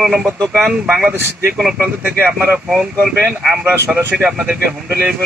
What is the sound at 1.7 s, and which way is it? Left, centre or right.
Speech, right.